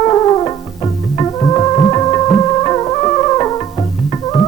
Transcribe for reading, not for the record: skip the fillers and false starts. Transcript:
(no speech)